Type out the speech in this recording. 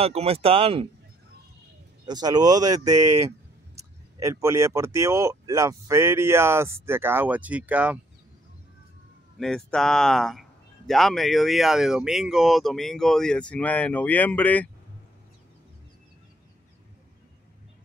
¿Cómo están? Los saludo desde el Polideportivo Las Ferias de acá, Aguachica, en esta ya mediodía de domingo, domingo 19 de noviembre.